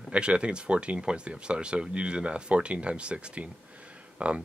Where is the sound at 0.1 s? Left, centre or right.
Right.